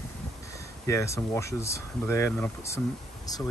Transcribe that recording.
Yeah, some washers under there, and then I put some